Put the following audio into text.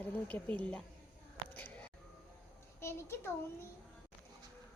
നോക്കിയപ്പോൾ ഇല്ല. എനിക്ക് തോന്നി.